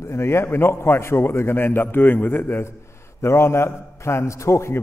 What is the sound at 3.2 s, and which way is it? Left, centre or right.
A man's voice, left.